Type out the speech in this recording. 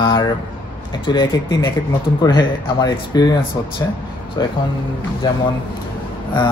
আর actually এক এক দিন এক এক নতুন করে আমার এক্সপিরিয়েন্স হচ্ছে। তো এখন যেমন